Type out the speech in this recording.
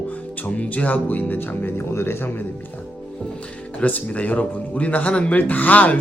정죄하고 있는 장면이 오늘의 장면입니다. 그렇습니다. 여러분, 우리는 하나님을 다 알